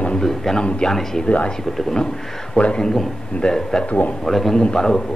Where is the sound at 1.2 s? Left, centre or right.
Left.